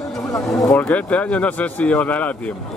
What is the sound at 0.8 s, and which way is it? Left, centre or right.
Speech, left.